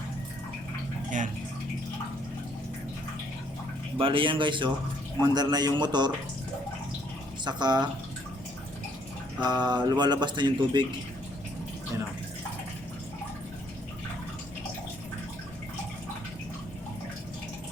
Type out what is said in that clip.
Yan. Bali yan guys, oh. Umandar na yung motor. Saka lumalabas na yung tubig. Yan oh.